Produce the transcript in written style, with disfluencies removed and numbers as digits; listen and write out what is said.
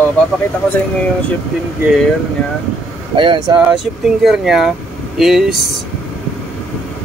Papakita ko sa inyo yung shifting gear niya. Ayan, sa shifting gear niya is